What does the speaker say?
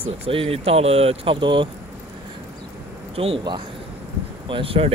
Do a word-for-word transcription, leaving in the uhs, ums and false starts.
所以到了差不多中午吧，晚十二点。